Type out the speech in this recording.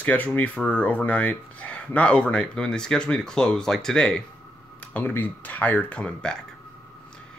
Schedule me for overnight, not overnight, but when they schedule me to close, like today, I'm going to be tired coming back.